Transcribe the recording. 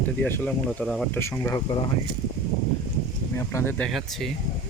এটা দিয়ে আসলে মূলত রাবারটা সংগ্রহ করা হয়। আমি আপনাদের দেখাচ্ছি।